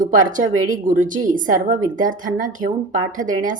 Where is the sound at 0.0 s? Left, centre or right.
Right.